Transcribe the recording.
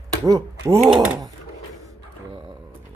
Whoa! Whoa!